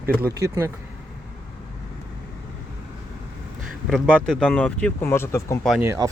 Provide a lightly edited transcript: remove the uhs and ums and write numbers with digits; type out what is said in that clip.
Підлокітник. Придбати дану автівку можете в компанії.